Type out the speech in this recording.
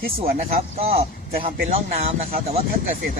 ที่สวนนะครับก็จะทำเป็นร่องน้ำนะครับ แต่ว่าถ้าเกษตร